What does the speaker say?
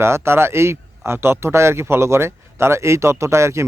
তারা এই তথ্যটাই আর কি ফলো করে, তারা এই তথ্যটাই আর কি।